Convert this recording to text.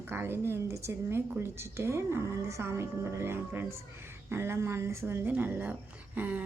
காலையில் எழுந்திரிச்சதுமே குளிச்சுட்டு நம்ம வந்து சாமி கும்பிட்றோம் இல்லையா ஃப்ரெண்ட்ஸ். நல்லா மனசு வந்து நல்லா.